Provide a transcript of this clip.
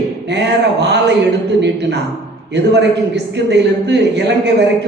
நேர வாளை எடுத்து நீட்டினான். எது வரைக்கும்? கிஷ்கிந்தையிலிருந்து இலங்கை வரைக்கும்.